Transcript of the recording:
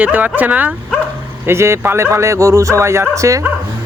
যেতে পারছে না, এই যে পালে পালে গরু সবাই যাচ্ছে।